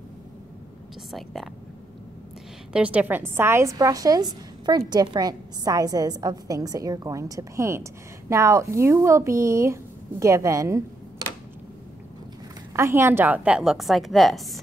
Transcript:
Just like that. There's different size brushes for different sizes of things that you're going to paint. Now, you will be given a handout that looks like this.